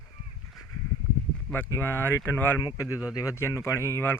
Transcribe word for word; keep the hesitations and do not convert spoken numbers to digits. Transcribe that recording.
બાકી રિટર્ન વાલ મૂકી દીધો હતી, વધિયાનું પાણી વાલ.